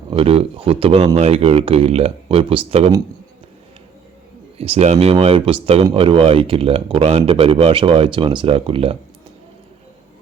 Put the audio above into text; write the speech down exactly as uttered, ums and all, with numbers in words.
ഒരു ഖുത്ബ നന്നായി കേൾക്കുകയില്ല, ഒരു പുസ്തകം, ഇസ്ലാമികമായ ഒരു പുസ്തകം അവർ വായിക്കില്ല, ഖുർആന്റെ പരിഭാഷ വായിച്ച് മനസ്സിലാക്കില്ല.